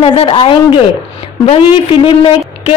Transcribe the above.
नजर आएंगे। वही फिल्म में।